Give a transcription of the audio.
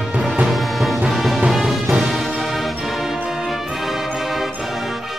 (no speech)